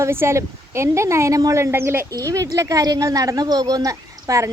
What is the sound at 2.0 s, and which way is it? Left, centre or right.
Speech, right.